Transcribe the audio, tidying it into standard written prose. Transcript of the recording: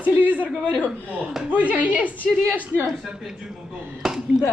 Телевизор, говорю. Будем есть черешню. 55 дюймов дома. Да.